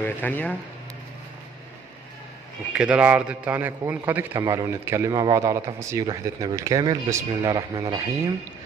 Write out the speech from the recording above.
تانية. وبكده العرض بتاعنا يكون قد اكتمل، ونتكلم مع بعض على تفاصيل وحدتنا بالكامل. بسم الله الرحمن الرحيم.